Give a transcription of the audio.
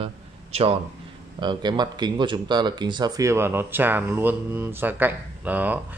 tròn. Cái mặt kính của chúng ta là kính sapphire và nó tràn luôn ra cạnh đó.